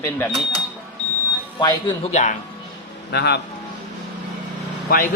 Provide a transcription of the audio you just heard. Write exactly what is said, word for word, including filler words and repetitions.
เป็นแบบนี้ ไฟขึ้นทุกอย่างนะครับ ไฟขึ้น